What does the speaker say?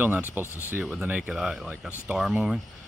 Still not supposed to see it with the naked eye, like a star moving.